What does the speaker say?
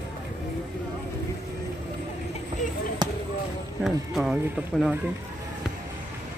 Yan, makikita po natin.